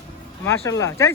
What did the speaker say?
মাশাআল্লাহ। চাই।